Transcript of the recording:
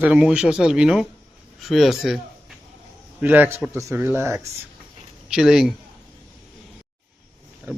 মহিষ আছে, আলবিনো শুয়ে আছে, রিল্যাক্স করতেছে, রিল্যাক্স, চিলিং।